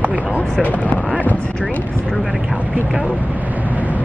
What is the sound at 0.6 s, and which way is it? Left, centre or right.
Speech, left.